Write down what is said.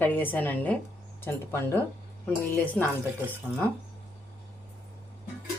కడిగేసానండి చింతపండు. ఇప్పుడు నీళ్ళు వేసి నానబెట్టేసుకుందాం.